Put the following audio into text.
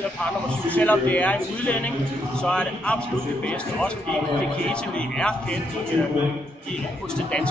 Par nummer 7. Selvom det er en udlænding, så er det absolut det bedste. Også fordi Fekete er kendt hos det danske.